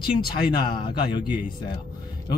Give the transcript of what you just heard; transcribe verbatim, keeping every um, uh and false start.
칭차이나가 여기에 있어요.